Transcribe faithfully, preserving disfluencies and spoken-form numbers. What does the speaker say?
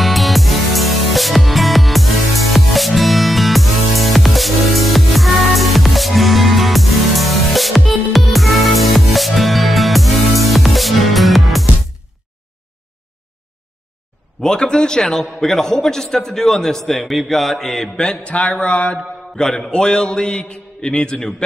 Welcome to the channel. We got a whole bunch of stuff to do on this thing. We've got a bent tie rod, we've got an oil leak, it needs a new